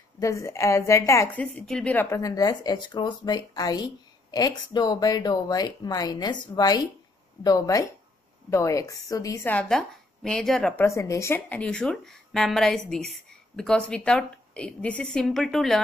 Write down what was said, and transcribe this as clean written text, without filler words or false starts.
The z axis, it will be represented as h cross by I x dou by dou y minus y dou by dou x. So these are the major representation and you should memorize these, because without this is simple to learn.